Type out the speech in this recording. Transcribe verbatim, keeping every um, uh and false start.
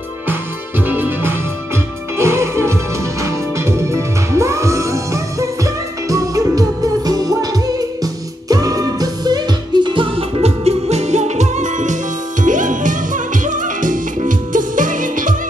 Is it? My friends say how you live this way. Can't you see he's trying to put you in your way? If you might try to stay and fight.